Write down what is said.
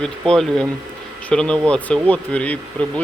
Відпалюємо. Чернова — це отвір і приблизно.